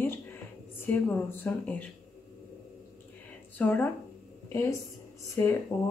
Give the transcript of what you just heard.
S vurulsun R. Sonra S, S, O,